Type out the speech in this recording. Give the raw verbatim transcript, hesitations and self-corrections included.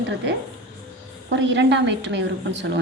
ஒரு இரண்டாம் வேற்றுமை உறுப்புன்னு சொல்லுவோம்.